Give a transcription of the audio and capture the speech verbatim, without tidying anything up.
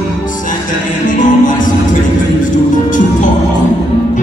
Sang that ending on like some pretty things doing a two-part.